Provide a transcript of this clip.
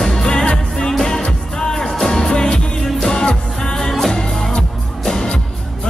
Glancing at the stars, waiting for a sign to fall.